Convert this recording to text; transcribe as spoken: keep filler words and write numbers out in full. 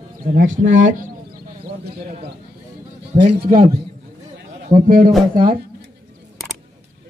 The next match, Friends Club Koppedu versus.